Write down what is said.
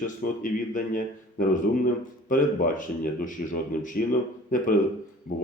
Чеснот і віддання нерозумним передбачення душі жодним чином не перебуває.